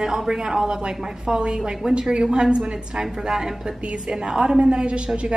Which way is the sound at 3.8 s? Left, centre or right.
Right.